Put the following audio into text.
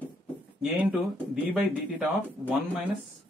A into d by d theta of 1 minus.